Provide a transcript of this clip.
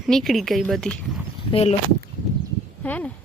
નીકળી ગઈ બધી વેલો, હે ને?